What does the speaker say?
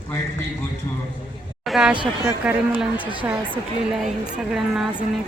Quietly go to बघा, अशा प्रकारे मुलांची शाळा सुटलेली आहे. सगळ्यांना अजून एक.